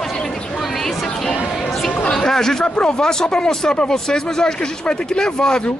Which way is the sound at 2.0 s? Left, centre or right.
Centre.